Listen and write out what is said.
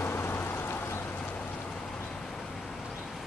(no speech)